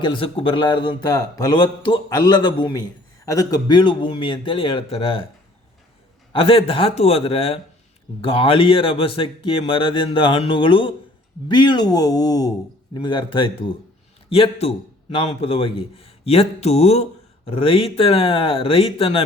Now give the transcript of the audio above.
ಕೆಲಸಕ್ಕೂ ಬರಲಾರದಂಥ ಫಲವತ್ತು ಅಲ್ಲದ ಭೂಮಿ, ಅದಕ್ಕೆ ಬೀಳು ಭೂಮಿ ಅಂತೇಳಿ ಹೇಳ್ತಾರೆ. ಅದೇ ಧಾತು ಆದ್ರೆ ಗಾಳಿಯ ರಭಸಕ್ಕೆ ಮರದಿಂದ ಹಣ್ಣುಗಳು ಬೀಳುವವು. ನಿಮಗೆ ಅರ್ಥ ಆಯಿತು. ಎತ್ತು ನಾಮಪದವಾಗಿ, ಎತ್ತು ರೈತನ.